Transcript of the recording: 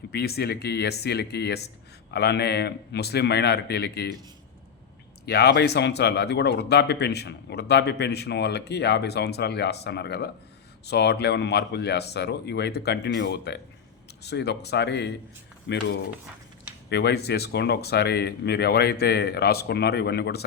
బీసీలకి, ఎస్సీలకి, అలానే ముస్లిం మైనారిటీలకి 50 సంవత్సరాలు, అది కూడా వృద్ధాప్య పెన్షన్ వాళ్ళకి 50 సంవత్సరాలు చేస్తున్నారు కదా. సో వాటిలో ఏమైనా మార్పులు చేస్తారు, ఇవైతే కంటిన్యూ అవుతాయి. సో ఇది ఒకసారి మీరు రివైజ్ చేసుకోండి. ఒకసారి మీరు ఎవరైతే రాసుకున్నారో ఇవన్నీ కూడా.